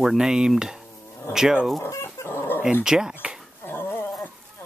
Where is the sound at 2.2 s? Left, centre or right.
Left.